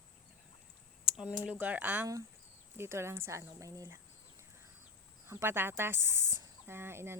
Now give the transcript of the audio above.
Aming lugar ang dito lang sa ano, Maynila. Ang patatas na.